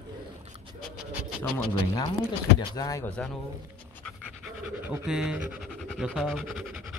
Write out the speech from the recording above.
Cho mọi người ngắm cái sự đẹp dai của Zalo. Ok, được không?